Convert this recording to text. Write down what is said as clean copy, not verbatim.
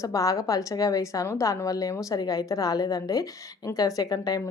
బాగా పల్చగా వేసాను, దానివల్ల ఏమో సరిగా అయితే రాలేదండి. ఇంకా సెకండ్ టైం.